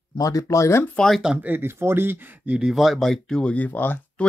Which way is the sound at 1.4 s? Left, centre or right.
Right.